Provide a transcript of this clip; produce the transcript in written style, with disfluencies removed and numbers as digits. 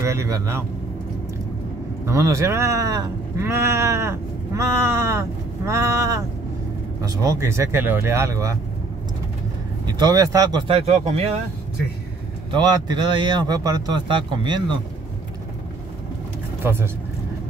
Había alivianado. Nomás nos decía, ma, ma, ma, ma. No supongo que decía que le dolía algo, ¿verdad? Y todavía estaba acostada y toda comida, ¿verdad? Sí. Toda tirada ahí, no fue para todo, estaba comiendo. Entonces,